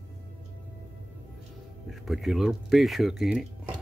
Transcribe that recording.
Just put your little fish hook in it.